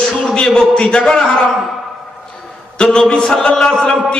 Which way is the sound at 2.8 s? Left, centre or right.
Left.